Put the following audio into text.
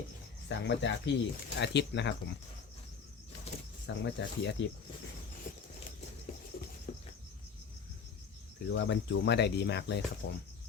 สั่งมาจากพี่อาทิตย์นะครับผม สั่งมาจากพี่อาทิตย์ ถือว่าบรรจุมาได้ดีมากเลยครับผม